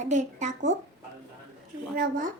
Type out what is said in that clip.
दीड टाकू रवा.